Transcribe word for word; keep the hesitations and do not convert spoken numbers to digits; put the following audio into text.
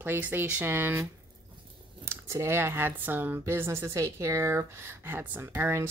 PlayStation. Today I had some business to take care of. I had some errands.